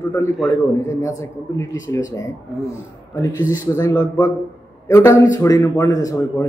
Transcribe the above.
Totally पढेको भने चाहिँ म्याथ चाहिँ कम्प्लिटली सिलेबस भ्याएँ। अनि फिजिक्सको चाहिँ लगभग एउटा पनि छोडिनु पर्ने चाहिँ सबै पढेँ।